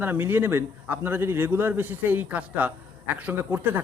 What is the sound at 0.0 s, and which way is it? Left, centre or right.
Speech, centre.